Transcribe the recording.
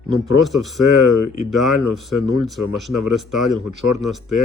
Ну просто все ідеально, все нульцеве, машина в рестайлінгу, чорна стеля.